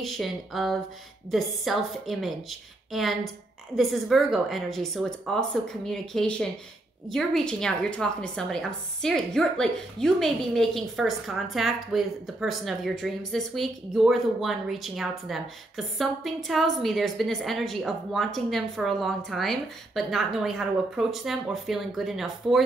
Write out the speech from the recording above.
Of the self-image. And this is Virgo energy, so it's also communication. You're reaching out, you're talking to somebody. I'm serious. You're like, you may be making first contact with the person of your dreams this week. You're the one reaching out to them, because something tells me there's been this energy of wanting them for a long time, but not knowing how to approach them or feeling good enough for